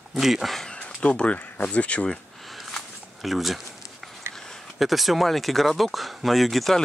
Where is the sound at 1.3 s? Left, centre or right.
Left.